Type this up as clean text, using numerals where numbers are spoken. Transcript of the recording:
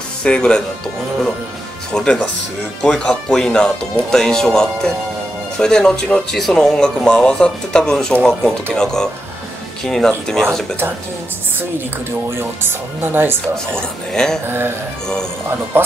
生ぐらいだと思うんだけど、それがすごいかっこいいなと思った印象があって、それで後々その音楽も合わさって多分小学校の時なんか気になって見始めた。水陸両用ってそんなないですからね。そうだね。バ